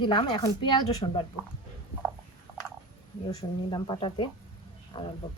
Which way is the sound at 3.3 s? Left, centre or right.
Centre.